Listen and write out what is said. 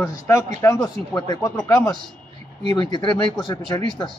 Nos está quitando 54 camas y 23 médicos especialistas.